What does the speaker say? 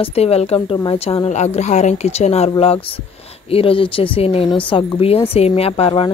నమస్తే, welcome to my channel Agraharam kitchen or vlogs. ఈరోజు వచ్చేసి నేను సగ్గుబియ్యం సేమియా పర్వాణం.